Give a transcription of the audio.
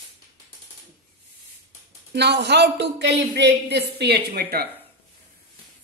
Now how to calibrate this pH meter?